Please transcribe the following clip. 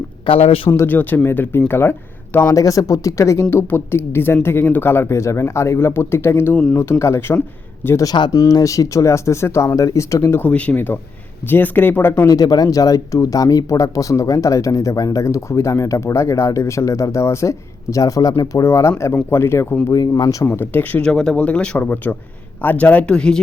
কালারের সৌন্দর্য হচ্ছে মেয়েদের পিঙ্ক কালার। তো আমাদের কাছে প্রত্যেকটারই কিন্তু প্রত্যেক ডিজাইন থেকে কিন্তু কালার পেয়ে যাবেন। আর এগুলো প্রত্যেকটা কিন্তু নতুন কালেকশন, যেহেতু সামনে শীত চলে আসতেছে, তো আমাদের স্টক কিন্তু খুবই সীমিত। জেএসকের এই প্রোডাক্টও নিতে পারেন, যারা একটু দামি প্রোডাক্ট পছন্দ করেন তারা এটা নিতে পারেন। এটা কিন্তু খুবই দামি একটা প্রোডাক্ট, এটা আর্টিফিশিয়াল লেদার দেওয়া আছে, যার ফলে আপনি পরেও আরাম এবং কোয়ালিটি খুবই মানসম্মত, টেকসই জগতে বলতে গেলে সর্বোচ্চ। আর যারা একটু হিজি